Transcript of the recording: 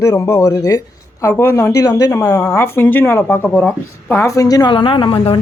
ரொம்ப வருது. அப்போது இந்த வண்டியில் வந்து நம்ம ஆஃப் இன்ஜின் வேலை பார்க்க போகிறோம். இப்போ ஆஃப் இன்ஜின் வேலைனா நம்ம இந்த வண்டி.